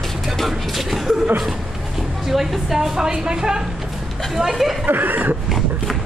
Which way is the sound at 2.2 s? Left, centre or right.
Centre.